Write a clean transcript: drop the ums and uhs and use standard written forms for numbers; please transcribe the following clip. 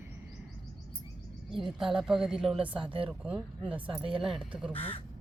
இது தலைப்பகுதியில் உள்ள சதை இருக்கும். இந்த சதையெல்லாம் எடுத்துக்கிறோம்.